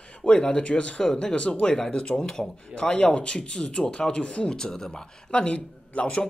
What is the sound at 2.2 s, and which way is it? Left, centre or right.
Speech, centre.